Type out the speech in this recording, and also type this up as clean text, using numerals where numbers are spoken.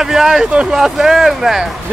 Viagem do Juazeiro, velho.